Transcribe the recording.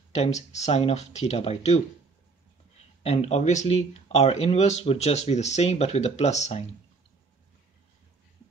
times sine of theta by 2. And obviously R inverse would just be the same but with a plus sign.